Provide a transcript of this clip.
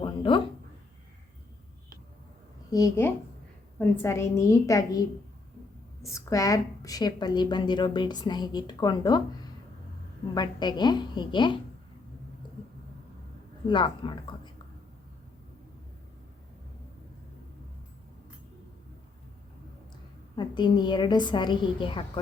ಕೊಂಡು ಹೀಗೆ ಒಂದು ಸಾರಿ ನೀಟಾಗಿ ಸ್ಕ್ವೇರ್ ಶೇಪಲ್ಲಿ ಬಂದಿರೋ ಬೀಡ್ಸ್ನ ಹೀಗೆ ಇಟ್ಕೊಂಡು ಬಟ್ಟೆಗೆ ಹೀಗೆ ಲಾಕ್ ಮಾಡ್ಕೋಬೇಕು. ಮತ್ತು ಇನ್ನು ಎರಡು ಸಾರಿ ಹೀಗೆ ಹಾಕೋ.